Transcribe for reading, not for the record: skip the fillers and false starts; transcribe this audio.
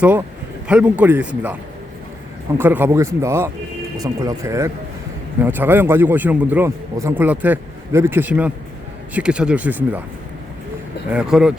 8분 거리에 있습니다. 한 칸을 가보겠습니다. 오산콜라텍. 자가용 가지고 오시는 분들은 오산콜라텍 내비 켜시면 쉽게 찾을 수 있습니다. 걸어.